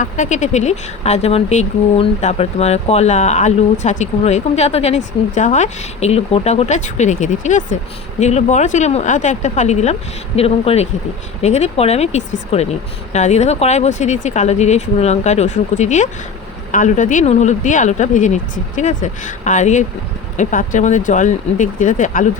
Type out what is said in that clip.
শাকটা কেটে ফেলি। আর যেমন বেগুন, তারপরে তোমার কলা, আলু, ছাঁচি কুমড়ো, এরকম যা তো জানিস যা হয়, এগুলো গোটা গোটা ছুটে রেখে দিই, ঠিক আছে। যেগুলো বড় সেগুলো হয়তো একটা ফালি দিলাম, যেরকম করে রেখে দিই। পরে আমি পিস পিস করে নিই। আর এদিকে দেখো কড়াই বসিয়ে দিচ্ছি, কালো জিরে, শুকনো লঙ্কা, রসুন কুচি দিয়ে আলুটা দিয়ে নুন হলুদ দিয়ে আলুটা ভেজে নিচ্ছি, ঠিক আছে। আর এদিকে ওই পাত্রের মধ্যে জল দেখছি যাতে আলু।